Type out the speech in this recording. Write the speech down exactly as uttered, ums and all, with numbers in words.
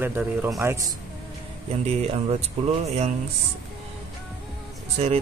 Dari ROM X yang di Android sepuluh yang seri.